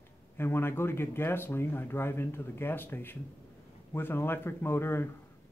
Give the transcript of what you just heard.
And when I go to get gasoline, I drive into the gas station with an electric motor.